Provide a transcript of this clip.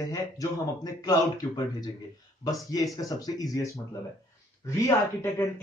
हैं जो हम अपने क्लाउड के ऊपर भेजेंगे। बस ये इसका सबसे इजीएस्ट मतलब है। री आर्किटेक्ट एंड।